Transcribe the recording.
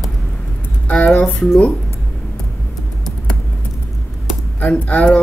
Aroflo and